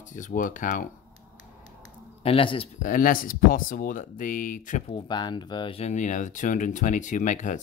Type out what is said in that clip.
To just work out, unless it's possible that the triple band version, you know, the 222 megahertz.